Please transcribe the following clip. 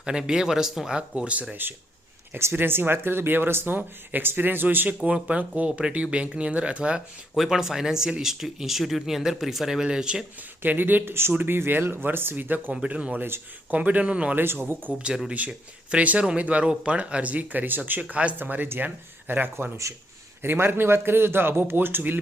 અને 2 વર્ષનો આ કોર્સ રહેશે. એક્સપિરિયન્સની વાત કરીએ તો 2 વર્ષનો એક્સપિરિયન્સ હોય છે, કોઈ પણ કોઓપરેટિવ બેંકની અંદર અથવા કોઈ પણ ફાઇનાન્શિયલ ઇન્સ્ટિટ્યૂટની અંદર પ્રિફરેબલ રહેશે. Candidate should be well versed with the computer knowledge. કોમ્પ્યુટરનું knowledge હોવું ખૂબ જરૂરી છે. ફ્રેશર ઉમેદવારો પણ અરજી કરી શકશે, ખાસ તમારે ધ્યાન રાખવાનું છે. રિમાર્કની વાત કરીએ તો the above post will